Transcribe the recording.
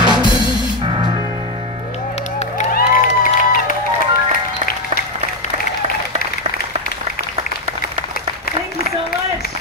Thank you so much.